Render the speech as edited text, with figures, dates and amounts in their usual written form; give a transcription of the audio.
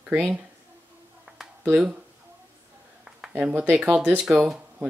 Green, blue, and what they call disco,